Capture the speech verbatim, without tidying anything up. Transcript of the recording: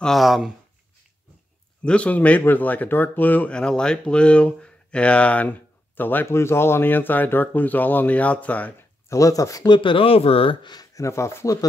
Um, this one's made with like a dark blue and a light blue, and the light blue's all on the inside, dark blue's all on the outside. Now let's I flip it over, and if I flip it